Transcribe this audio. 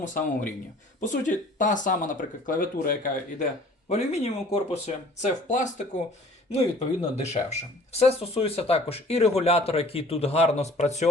Самому рівні. По суті, та сама, наприклад, клавіатура, яка йде в алюмінієвому корпусі, це в пластику, ну і відповідно дешевше. Все стосується також і регулятора, який тут гарно спрацьований.